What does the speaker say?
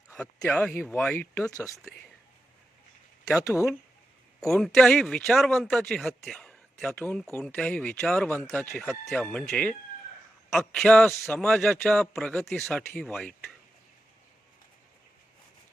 हत्या ही वाईटच असते. त्यातून कोणत्याही विचारवंताची हत्या म्हणजे अख्ख्या समाजाच्या प्रगतीसाठी वाईट.